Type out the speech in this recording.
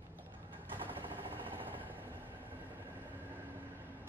(no speech)